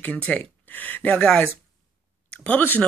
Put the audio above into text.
Can take. Now, guys, publishing